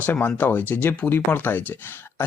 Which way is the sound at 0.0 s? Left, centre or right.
Left.